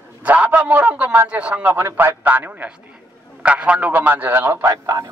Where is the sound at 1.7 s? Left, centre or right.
Right.